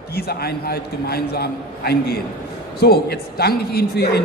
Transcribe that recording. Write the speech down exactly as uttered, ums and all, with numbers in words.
Diese Einheit gemeinsam eingehen. So, jetzt danke ich Ihnen für Ihr